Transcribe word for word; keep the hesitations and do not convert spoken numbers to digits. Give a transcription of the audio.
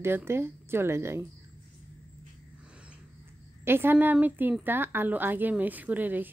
ভিডিওতে চলে যাই। এখানে আমি তিনটা আলু আগে মেশ করে রেখে।